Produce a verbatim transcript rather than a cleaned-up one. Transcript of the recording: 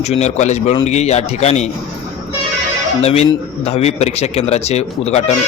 Junior college बेळुंडगी या ठिकाणी नवीन दहावी परीक्षा केंद्राचे उद्घाटन.